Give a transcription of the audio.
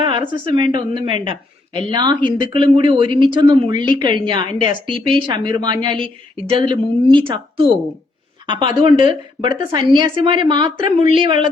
RSSും വേണ്ട, ഒന്നും വേണ്ട. എല്ലാ ഹിന്ദുക്കളും കൂടി ഒരുമിച്ചൊന്ന് മുള്ളിക്കഴിഞ്ഞാ എന്റെ SDPI Shameer Manjali ഇജ്ജതിൽ മുങ്ങി ചത്തുപോകും. അപ്പൊ അതുകൊണ്ട് ഇവിടുത്തെ സന്യാസിമാരെ മാത്രം മുള്ളി.